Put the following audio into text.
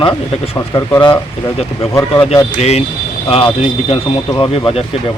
এটাকে সংস্কার করা, এটা যাতে ব্যবহার করা যায়, ড্রেন আধুনিক বিজ্ঞানসম্মতভাবে বাজারকে ব্যবহার।